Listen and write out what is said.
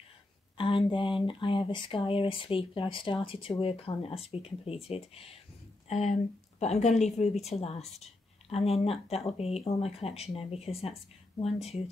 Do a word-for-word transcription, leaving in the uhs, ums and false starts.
And then I have a Skya Asleep that I've started to work on that has to be completed. Um, but I'm gonna leave Ruby to last. And then that, that will be all my collection then, because that's one, two,